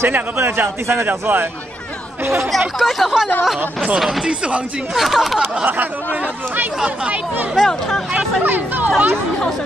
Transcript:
前两个不能讲，第三个讲出来。规则换了吗？错了。黄金是黄金。没有，他生日，3月1号生。